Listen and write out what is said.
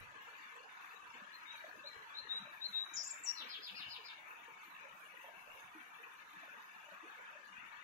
(no speech)